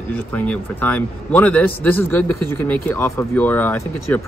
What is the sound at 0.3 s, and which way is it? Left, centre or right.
A man's voice, centre.